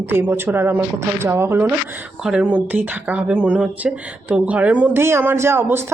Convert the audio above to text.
কিন্তু এবছর আর আমার কোথাও যাওয়া হলো না, ঘরের মধ্যেই থাকা হবে মনে হচ্ছে। তো ঘরের মধ্যেই আমার যা অবস্থা।